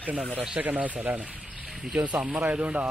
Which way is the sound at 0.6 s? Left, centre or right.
Right.